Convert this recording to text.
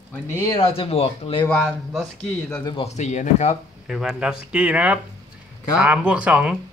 วันนี้เราจะบวกเลวานดอฟสกี้เราจะบวก4นะครับ เลวันดอฟสกี้นะครับ ครับ 3บวก2